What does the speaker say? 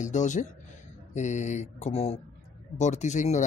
2012 como Vórtice Ignorante.